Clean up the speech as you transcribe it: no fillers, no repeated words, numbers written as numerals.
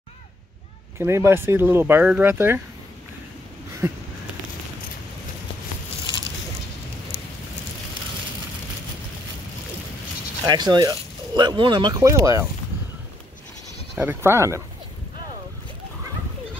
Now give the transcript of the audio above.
Can anybody see the little bird right there? I accidentally let one of my quail out. Had to find him.